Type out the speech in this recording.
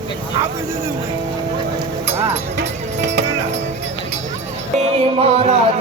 મારા.